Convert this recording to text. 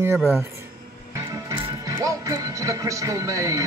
You back. Welcome to the Crystal Maze.